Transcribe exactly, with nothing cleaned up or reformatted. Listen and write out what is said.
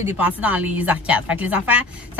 Dépensé dans les arcades. Fait que les enfants, ça